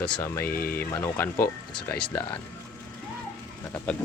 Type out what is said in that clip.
Sa may manukan po at saka isdaan. Nakapag